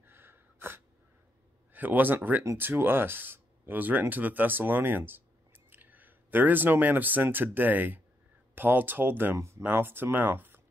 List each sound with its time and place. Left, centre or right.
0.0 s sneeze: right
1.7 s speech: right